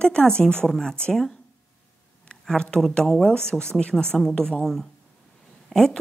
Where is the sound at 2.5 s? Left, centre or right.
Centre.